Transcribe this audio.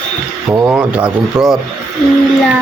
Oh, dragon fruit. Ila.